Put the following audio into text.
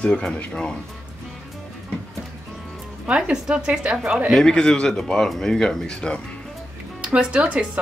Still kind of strong. Well, I can still taste it after all that. Maybe because it was at the bottom. Maybe you got to mix it up. But it still tastes